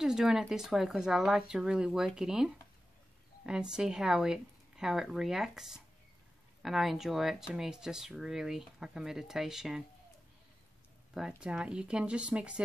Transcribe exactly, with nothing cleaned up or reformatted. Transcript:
Just doing it this way because I like to really work it in and see how it how it reacts, and I enjoy it. To me, it's just really like a meditation. But uh, you can just mix it.